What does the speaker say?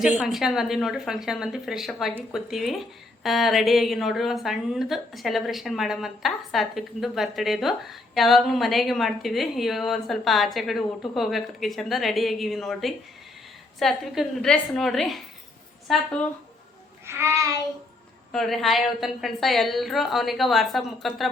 Function ಬಂದು ನೋಡ್ರಿ, function ಬಂದು ಫ್ರೆಶ್ ಅಪ್ ಆಗಿ ಕೂತೀವಿ. ರೆಡಿಯಾಗಿ ನೋಡ್ರಿ, ಒಂದು ಸಣ್ಣದು ಸೆಲೆಬ್ರೇಷನ್ ಮಾಡಮಂತ ಸಾತ್ವಿಕಂದು ಬರ್ತಡೇದು. ಯಾವಾಗಲೂ ಮನೆಗೆ ಮಾಡ್ತೀವಿ, ಇವಾಗ ಒಂದು ಸ್ವಲ್ಪ ಆಚೆ ಕಡೆ ಊಟಕ್ಕೆ ಹೋಗ್ಬೇಕಂತ ಚಂದ ರೆಡಿಯಾಗಿವಿ ನೋಡ್ರಿ. ಸಾತ್ವಿಕನ ಡ್ರೆಸ್ ನೋಡ್ರಿ. ಸಾತು. ಹಾಯ್. ನೋಡ್ರಿ, ಹಾಯ್ ಹೇಳ್ತಾನೆ ಫ್ರೆಂಡ್ಸ. ಎಲ್ಲರೂ ಅವನಿಗೆ ವಾಟ್ಸಪ್ ಮುಖಾಂತರ.